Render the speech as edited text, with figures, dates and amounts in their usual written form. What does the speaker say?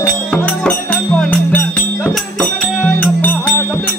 பாதமதை தான் பணிந்த சப்தரிசிகளே அப்பா.